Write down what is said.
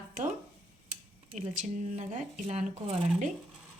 తో ఇలా చిన్నగా ఇలా అనుకోవాలండి.